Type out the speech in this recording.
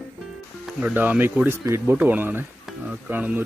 ഡാമിൽ കൂടി speed boat പോകണതാണ് കാണുന്ന.